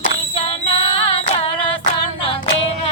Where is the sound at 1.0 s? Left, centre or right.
Left.